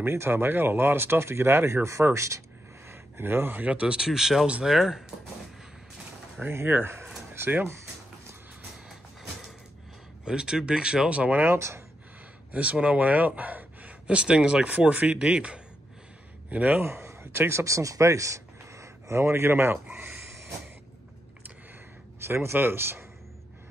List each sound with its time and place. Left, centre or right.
0.0 s speech: right
2.9 s a sound: right
3.6 s speech: centre
6.5 s speech: right
10.2 s speech: centre; by 11.5 s right
11.5 s speech: right
12.5 s speech: right
16.4 s speech: right
16.8 s speech: right
19.9 s speech: right
22.2 s speech: right